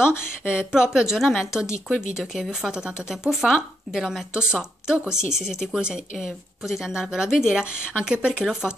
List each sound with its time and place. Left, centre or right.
0.0 s speech: left
0.5 s a woman's voice: centre